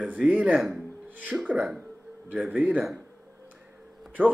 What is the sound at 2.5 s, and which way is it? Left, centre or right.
Speech, right.